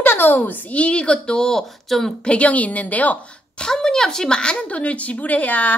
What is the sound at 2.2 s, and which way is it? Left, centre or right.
Speech, left.